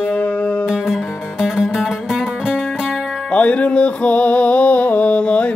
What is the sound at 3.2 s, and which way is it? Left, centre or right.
Music, left.